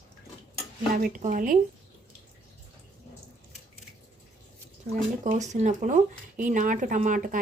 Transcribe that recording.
ఇలా పెట్టుకోవాలి. చూడండి, కోస్తున్నప్పుడు ఈ నాటు టమాటా.